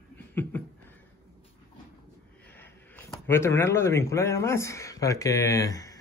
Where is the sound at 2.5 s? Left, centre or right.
Centre.